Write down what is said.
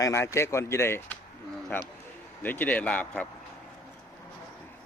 ล้างหน้าแกะก่อนจะได้ ครับ เดี๋ยวจะได้ลาบครับ